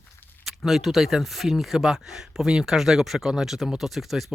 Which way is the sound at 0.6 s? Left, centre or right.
Centre.